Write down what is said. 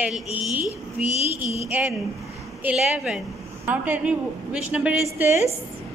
L-E-V-E-N. 11. Now tell me which number is this?